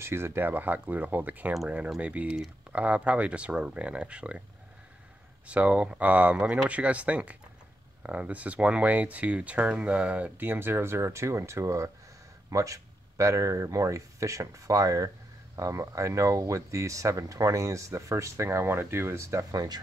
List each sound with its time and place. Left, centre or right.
0.0 s speech: right; by 4.4 s centre
5.5 s speech: centre; by 19.4 s right
19.5 s speech: right